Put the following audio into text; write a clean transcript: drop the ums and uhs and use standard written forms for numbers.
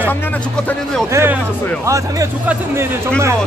작년에 좆같은 일인데 어떻게 보내셨어요? 아, 작년에 좆같은 일 정말. 그죠?